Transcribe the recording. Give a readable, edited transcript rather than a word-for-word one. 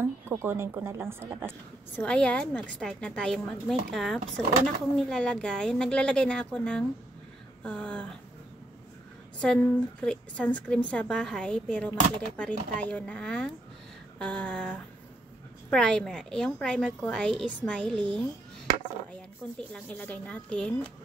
Kukunin ko na lang sa labas. So, ayan, mag-start na tayong mag-makeup. So, una kong nilalagay, naglalagay na ako ng sunscreen sa bahay, pero maglagay pa rin tayo ng primer. Yung primer ko ay Smiling. So, ayan, konti lang ilagay natin.